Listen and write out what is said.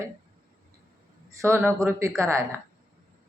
Sonography करायला.